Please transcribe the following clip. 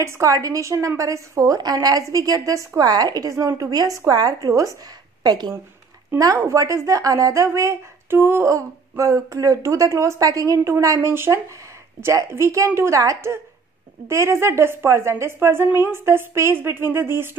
Its coordination number is 4, and as we get the square, it is known to be a square close packing. Now what is the another way to do the close packing in two dimension? We can do that. There is a dispersion. Dispersion means the space between these